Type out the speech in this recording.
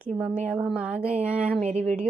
कि मम्मी अब हम आ गए हैं, मेरी वीडियो।